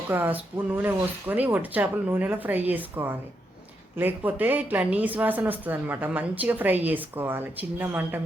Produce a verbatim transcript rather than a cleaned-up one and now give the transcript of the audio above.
ఒక స్పూన్ నూనె పోసుకొని ఒట్టి చేపలు నూనెలో ఫ్రై చేసుకోవాలి. లేకపోతే ఇట్లా నీసు వాసన వస్తుంది అనమాట. మంచిగా ఫ్రై చేసుకోవాలి చిన్న మంట.